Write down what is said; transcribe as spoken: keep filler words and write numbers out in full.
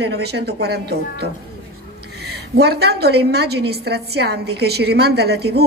millenovecentoquarantotto. Guardando le immagini strazianti che ci rimanda la tivù,